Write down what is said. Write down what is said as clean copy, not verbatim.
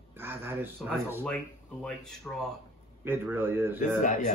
God, that is so nice. That's a light straw. It really is. Yeah.